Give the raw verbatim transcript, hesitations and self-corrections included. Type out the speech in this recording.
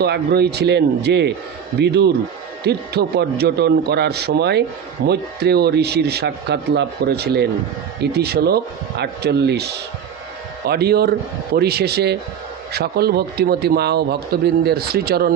আগ্রহী ছিলেন যে বিদুর তীর্থ পর্যটন করার সময় মৈত্রেয় ঋষির সাক্ষাৎ লাভ করেছিলেন। ইতি শ্লোক আটচল্লিশ। অডিওর পরিশেষে সকল ভক্তিমতী মা ও ভক্তবৃন্দের শ্রীচরণ।